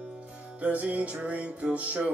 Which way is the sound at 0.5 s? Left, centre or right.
Right.